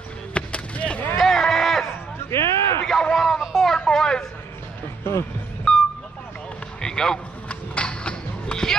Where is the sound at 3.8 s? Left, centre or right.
Centre.